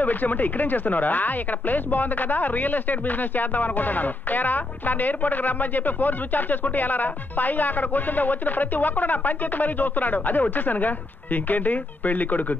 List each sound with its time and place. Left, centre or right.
0.0 s speech: left